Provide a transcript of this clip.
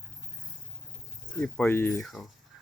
І поїхав.